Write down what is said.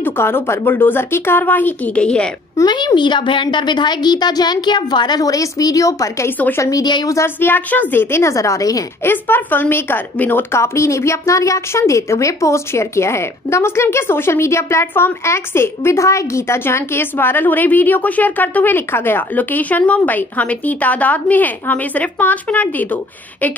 दुकानों पर बुलडोजर की कार्रवाई की गई है। वहीं मीरा भायंदर विधायक गीता जैन के अब वायरल हो रहे इस वीडियो पर कई social media users reaction देते नजर आ रहे हैं। इस पर फिल्म मेकर विनोद कापड़ी ने भी अपना रिएक्शन देते हुए पोस्ट शेयर किया है। The मुस्लिम के social media platform x से विधायक गीता जैन के इस वायरल हो रहे वीडियो को शेयर करते हुए लिखा गया, लोकेशन मुंबई, हम इतनी तादाद में हैं, हमें सिर्फ 5 मिनट दे दो। एक